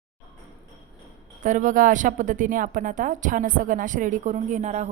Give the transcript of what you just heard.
तर बघा, अशा पद्धतीने आपण आता छान असं गनाश रेडी करून घेणार आहोत.